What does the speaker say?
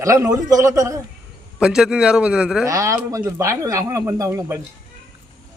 ಎಲ್ಲ ನೋಡಿ ತಗೊಳತ್ತಾರ. ಪಂಚಾಯತಿಂದ ಯಾರು ಬಂದಿಲ್ಲ ಅಂದ್ರೆ? ಯಾರು ಬಂದಿಲ್ಲ. ಬಾರಿ ಅವನ ಬಂದ, ಅವನ ಬಂದು.